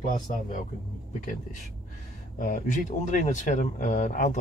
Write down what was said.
Plaats staan welke niet bekend is. U ziet onderin het scherm een aantal.